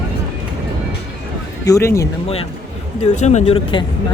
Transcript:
요령이 있는 모양. 근데 요즘은 이렇게.